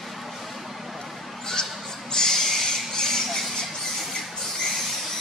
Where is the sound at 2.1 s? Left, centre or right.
Centre.